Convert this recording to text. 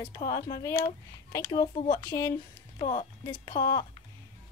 This part of my video. Thank you all for watching for this part.